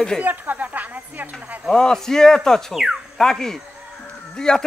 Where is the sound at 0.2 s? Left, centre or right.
Right.